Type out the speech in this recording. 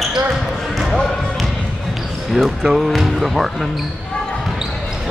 Yoko to Hartman.